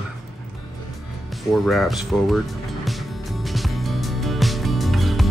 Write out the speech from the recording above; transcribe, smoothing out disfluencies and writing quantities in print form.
4 wraps forward.